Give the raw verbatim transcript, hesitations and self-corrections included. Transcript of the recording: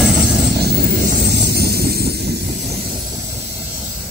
(no speech)